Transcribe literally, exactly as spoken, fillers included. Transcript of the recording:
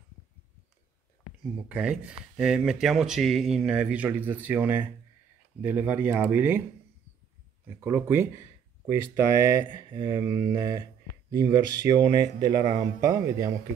Ok, eh, mettiamoci in visualizzazione delle variabili, eccolo qui, questa è ehm, l'inversione della rampa, vediamo che.